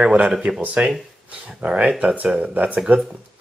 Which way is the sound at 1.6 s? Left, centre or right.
Right.